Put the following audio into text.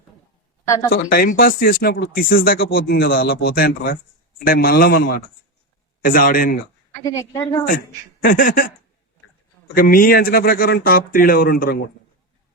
So time pass చేసినప్పుడు kisses దాకా పోతుంది కదా, అలా పోతాయంటారా? అంటే మనలో అనమాట యాజ్ ఆడియన్ గా. అది రెగ్యులర్ గా. ఓకే, మీ అంచనా ప్రకారం టాప్ 3లో ఎవరు ఉంటారు అనుకుంటున్నారు?